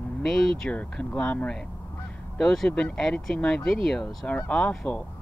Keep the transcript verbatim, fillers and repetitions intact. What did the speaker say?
Major conglomerate. Those who've been editing my videos are awful.